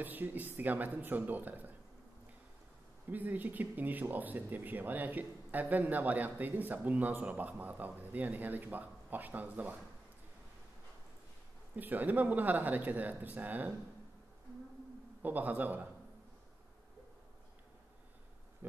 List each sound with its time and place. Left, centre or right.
0.0 s speech: right
3.1 s speech: right
11.7 s speech: right
15.2 s speech: right
18.6 s pig: right